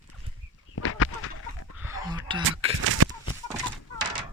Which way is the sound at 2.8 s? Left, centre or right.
Right.